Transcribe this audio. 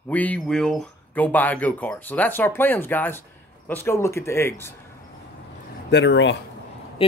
We will go buy a go-kart. So that's our plans, guys. Let's go look at the eggs that are in.